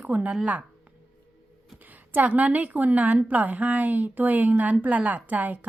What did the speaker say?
คุณนั้นหลับ จากนั้นให้คุณนั้นปล่อยให้ตัวเองนั้นประหลาดใจ